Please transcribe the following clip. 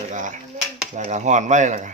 แล้วก็ฮ้อนไว แล้วก็